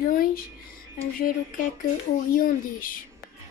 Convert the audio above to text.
Leões. Vamos ver o que é que o leão diz.